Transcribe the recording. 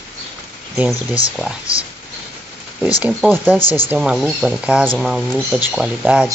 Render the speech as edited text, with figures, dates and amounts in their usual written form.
dentro desse quartzo. Por isso que é importante vocês terem uma lupa em casa, uma lupa de qualidade.